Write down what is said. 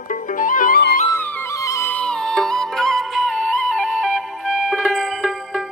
(no speech)